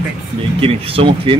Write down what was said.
Bien, quienes somos clientes.